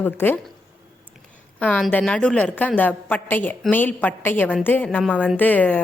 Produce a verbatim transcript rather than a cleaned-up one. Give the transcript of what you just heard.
அளவுக்கு அந்த நடுவில் இருக்க அந்த பட்டையை, மேல் பட்டையை வந்து நம்ம வந்து.